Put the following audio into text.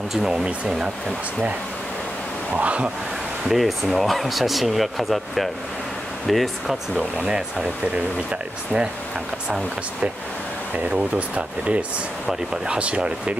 じのお店になってますね。レースの写真が飾ってある。レース活動もねされてるみたいですね。なんか参加して、ロードスターでレースバリバリ走られてる。